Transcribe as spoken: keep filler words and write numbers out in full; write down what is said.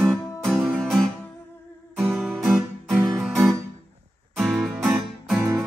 (no speech)